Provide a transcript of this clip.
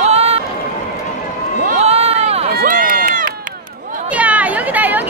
야, 여기다, 여기.